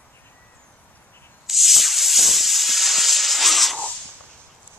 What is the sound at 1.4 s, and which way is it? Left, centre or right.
Hiss, centre.